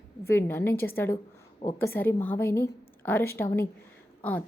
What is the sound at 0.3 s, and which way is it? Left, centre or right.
Speech, centre.